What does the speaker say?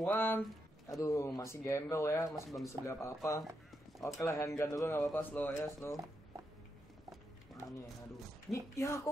One. Aduh, masih gembel ya, masih belum bisa beli apa-apa. Oke lah, handgun dulu nggak apa-apa, slow ya, slow. Mana ya, aduh. Ini ya kok.